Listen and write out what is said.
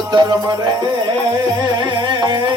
ધર્મ રે.